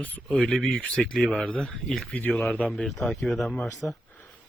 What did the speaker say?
Öyle bir yüksekliği vardı. İlk videolardan beri takip eden varsa.